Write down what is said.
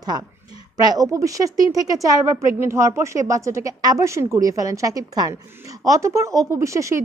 প্রায় অপু বিশ্বাস 3 থেকে 4 বার প্রেগনেন্ট হওয়ার পর সেই বাচ্চাটাকে অ্যাবর্শন করিয়ে ফেলেন শাকিব খান। অতঃপর অপু বিশ্বাস সেই